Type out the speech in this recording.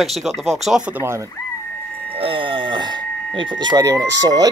Actually got the Vox off at the moment. Let me put this radio on its side.